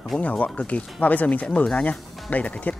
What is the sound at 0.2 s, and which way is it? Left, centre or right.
Speech, left.